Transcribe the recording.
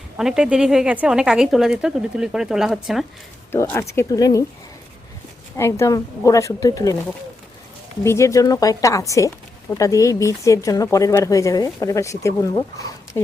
অনেকটাই দেরি হয়ে গেছে, অনেক আগেই তোলা যেত, তুলি তুলি করে তোলা হচ্ছে না। তো আজকে তুলে নিই, একদম গোড়া শুদ্ধই তুলে নেব। বীজের জন্য কয়েকটা আছে, ওটা দিয়েই বীজের জন্য পরের বার হয়ে যাবে, পরের বার শীতে বুনবো।